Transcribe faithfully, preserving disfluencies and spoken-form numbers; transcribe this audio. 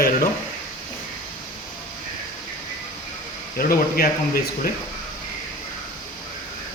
ಎರಡು ಎರಡು ಒಟ್ಟಿಗೆ ಹಾಕೊಂಡು ಬೇಯಿಸ್ಕೊಳ್ಳಿ.